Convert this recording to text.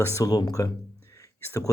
Соломка із такої.